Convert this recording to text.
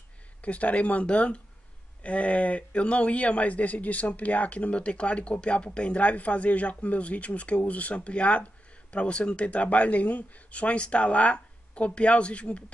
que eu estarei mandando. Eu não ia, mas decidi samplear aqui no meu teclado e copiar pro pendrive e fazer já com meus ritmos que eu uso sampleado, para você não ter trabalho nenhum, só instalar, copiar os ritmos pro